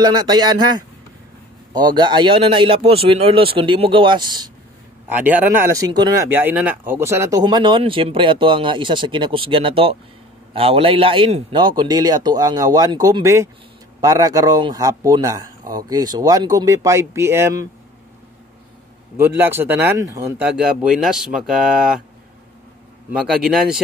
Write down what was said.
Lang na tayaan ha. O ayaw na na ilapos, win or lose, kung di mo gawas. Diha ra na, alas 5 na na, biyain na na. O usa na to humanon, siyempre ato ang isa sa kinakusgan na to. Walay lain, no, kundi ato ang one kumbi para karong hapon na. Okay, so 1 kumbi 5 PM. Good luck sa tanan. Untag buenas makaginansya.